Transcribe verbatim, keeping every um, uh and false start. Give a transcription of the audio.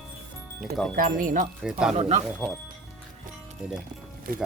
ในกล่อง ตามนี่เนาะ เออตาม ฮอดรถเนาะ เออฮอดนี่เด้คือกัน